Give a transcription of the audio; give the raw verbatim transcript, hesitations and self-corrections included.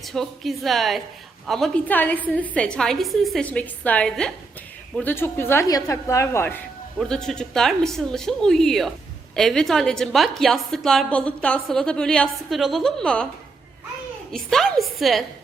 Çok güzel. Ama bir tanesini seç. Hangisini seçmek isterdi? Burada çok güzel yataklar var. Burada çocuklar mışıl mışıl uyuyor. Evet anneciğim, bak yastıklar balıktan, sana da böyle yastıklar alalım mı? İster misin?